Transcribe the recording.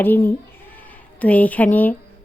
পারিনি। তো এখানে।